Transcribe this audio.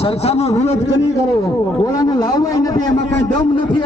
સરકારનો વિરોધ કરી કરવો, ઓલાને લાવવાય નથી, એમાં કઈ દમ નથી.